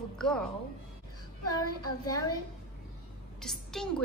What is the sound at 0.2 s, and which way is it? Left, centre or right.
Speech, centre.